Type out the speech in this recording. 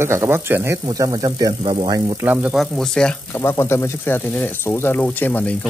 Tất cả các bác chuyển hết 100% tiền và bảo hành 1 năm cho các bác mua xe. Các bác quan tâm đến chiếc xe thì liên hệ số Zalo trên màn hình.